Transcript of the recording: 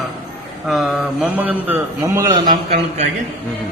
ಮೊಮ್ಮಗಳ ನಾಮಕರಣಕ್ಕಾಗಿ.